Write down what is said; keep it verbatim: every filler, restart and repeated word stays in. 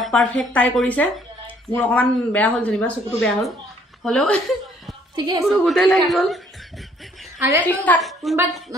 Perfect তাই কৰিছে। মোৰ অকণমান বেয়া হ'ল যেনিবা, চকুটো বেয়া হ'ল, হ'লেও ঠিকে আছে। গোটেই লাগি গ'ল। আৰে ঠিক ঠাক। কোনোবা।